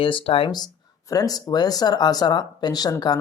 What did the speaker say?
Times. Friends, YSR Aasara pension.